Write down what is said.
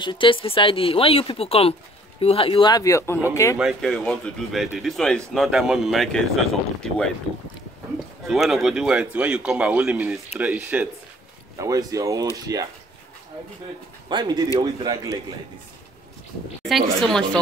Should taste inside the. When you people come, you have your own, okay? Mommy Michael, you want to do birthday. This one is not that Mommy Michael. This one is Uncle D White too. So when Uncle D White, when you come and hold him in his shirt, and where's your own share? Why me did they always drag leg like this? Thank you so much for.